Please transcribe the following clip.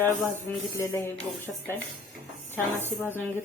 डाळ भाजून घेतलेली आहे, बघू शकताय, छान अशी भाजून घेतली.